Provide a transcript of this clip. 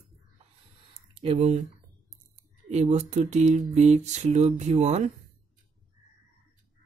এবং এই বস্তুটির বেগ ছিল V1।